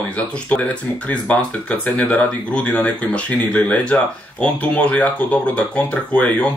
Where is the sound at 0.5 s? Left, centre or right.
Centre.